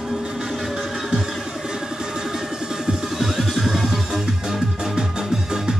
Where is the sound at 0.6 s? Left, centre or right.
Centre.